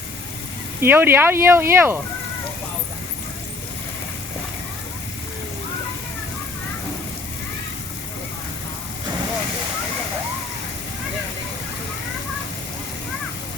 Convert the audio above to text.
อิวเดี๋ยวอิวอิว